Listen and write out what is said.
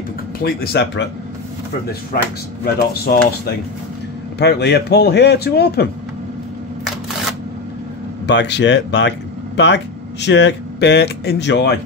Them completely separate from this Frank's Red Hot Sauce thing. Apparently, a pull here to open. Bag, shake, bag, bag, shake, bake, enjoy.